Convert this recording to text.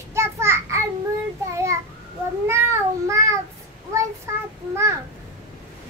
مصطفى المرتضى وابنهما والفاطمة.